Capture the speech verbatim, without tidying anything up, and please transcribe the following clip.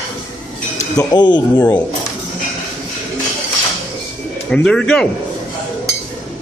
The old world. And there you go.